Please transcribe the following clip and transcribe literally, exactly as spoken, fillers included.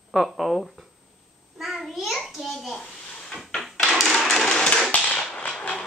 Uh-oh. Mom, you get it.